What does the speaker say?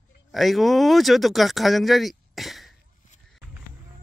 아이고, 저도 가장자리.